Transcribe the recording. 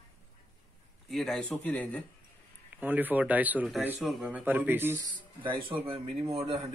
ये 250 की रेंज है, ओनली फॉर 250 रुपये। 250 रुपये में कोई भी पीस, 250 रुपये मिनिमम ऑर्डर।